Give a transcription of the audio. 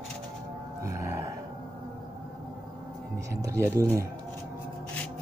Nah, ini senter jadulnya.